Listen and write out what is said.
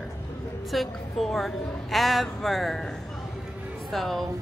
Took forever. So.